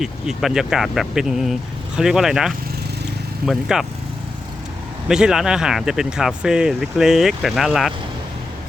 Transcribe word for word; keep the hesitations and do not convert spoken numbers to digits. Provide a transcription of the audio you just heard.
อีกอีกบรรยากาศแบบเป็นเขาเรียกว่าอะไรนะ เหมือนกับ ไม่ใช่ร้านอาหารแต่เป็นคาเฟ่เล็ก ๆ แต่น่ารัก